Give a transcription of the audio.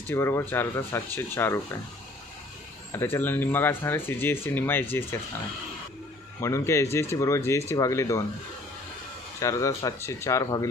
बरोबर 4704 रुपये. आता त्याच्यातला निम्मा काय असणार आहे? CGST, निम्मा SGST असणार आहे. म्हणून काय SGST बरोबर GST भागिले 2, 4704 भागिले.